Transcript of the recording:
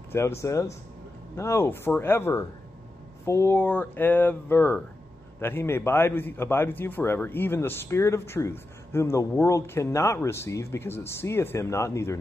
Is that what it says? No, forever. Forever. That he may abide with you forever, even the Spirit of truth, whom the world cannot receive, because it seeth him not, neither